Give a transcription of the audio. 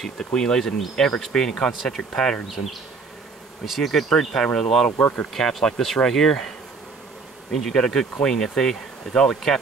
The queen lays in ever-expanding concentric patterns, and we see a good brood pattern with a lot of worker caps like this right here. Means you got a good queen. If all the cap